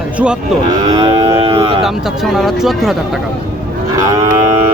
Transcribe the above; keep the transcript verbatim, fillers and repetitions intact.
চুয়াত্তর। দাম চাচ্ছে ওনারা চুয়াত্তর হাজার টাকা।